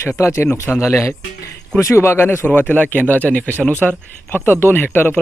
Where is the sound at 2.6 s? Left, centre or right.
Left.